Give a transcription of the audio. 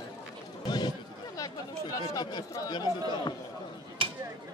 No jak będą się lać w tamtą stronę. Ja będę tam.